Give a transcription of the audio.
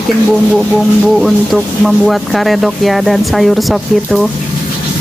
Bikin bumbu-bumbu untuk membuat karedok ya, dan sayur sop gitu.